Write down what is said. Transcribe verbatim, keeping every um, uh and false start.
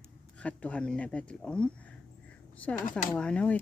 أخذتها من نبات الأم، سأضعها هنا.